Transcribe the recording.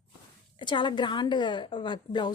చాలా grand work blouse.